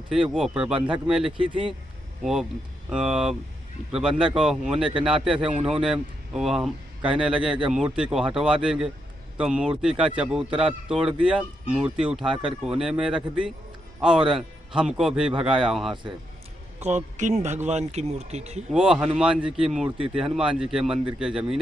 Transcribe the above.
थी वो प्रबंधक में लिखी थी। वो प्रबंधक होने के नाते से उन्होंने वो हम कहने लगे कि मूर्ति को हटवा देंगे, तो मूर्ति का चबूतरा तोड़ दिया, मूर्ति उठाकर कोने में रख दी और हमको भी भगाया वहाँ से। किन भगवान की मूर्ति थी? वो हनुमान जी की मूर्ति थी, हनुमान जी के मंदिर के ज़मीन।